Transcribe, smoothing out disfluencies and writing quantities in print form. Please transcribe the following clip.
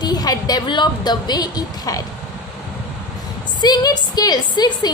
Had developed the way it had. Seeing its scale 6.